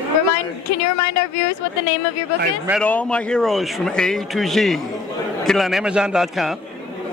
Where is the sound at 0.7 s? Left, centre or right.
Left.